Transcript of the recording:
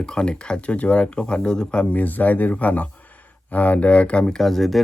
ခီန့ၣ် ခးကၠိက့ၤဝဲဒၣ်ကျိဖးဒိၣ်သ့ၣ်တဖၣ် missile သ့ၣ်တဖၣ်နီၤ ဒီး kamikaze သ့ၣ်